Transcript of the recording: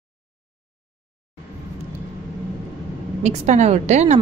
mix பண்ண விட்டு நம்ம